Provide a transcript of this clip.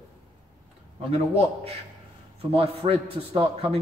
I'm going to watch for my thread to start coming